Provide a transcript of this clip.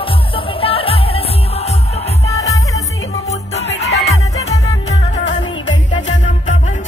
ముద్దు బిడ్డ రాయలసీమ, ముద్దు బిడ్డ రాయలసీమ, ముద్దు బిడ్డ మన జగనన్న, నీ వెంట జనం.